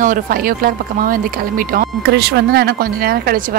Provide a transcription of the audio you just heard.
ஒரு 5 o'clock பக்கமாக வந்து கிளம்பிட்டோம். கிறிஷ் வந்து நான் இன்னும் கொஞ்ச நேரம் கழிச்சு.